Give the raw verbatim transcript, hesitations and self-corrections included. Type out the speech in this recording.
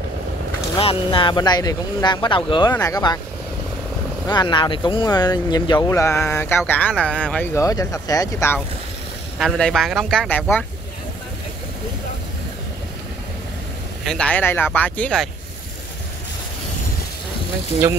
Mấy anh bên đây thì cũng đang bắt đầu rửa nè các bạn. Mấy anh nào thì cũng nhiệm vụ là cao cả là phải rửa cho sạch sẽ chiếc tàu. Anh bên đây ba cái đống cát đẹp quá. Hiện tại ở đây là ba chiếc rồi. Nhung.